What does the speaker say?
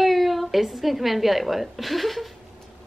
This is gonna come in and be like, what?